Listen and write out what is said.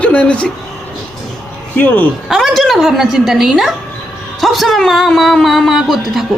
জন্য এনেছি। কি হলো? আমার জন্য ভাবনা চিন্তা নেই না, সবসময় মা মা মা মা করতে থাকো।